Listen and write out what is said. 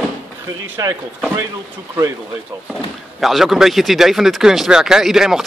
Gerecycled, cradle to cradle heet dat. Ja, dat is ook een beetje het idee van dit kunstwerk, hè? Iedereen mocht